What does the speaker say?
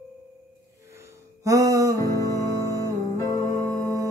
Oh.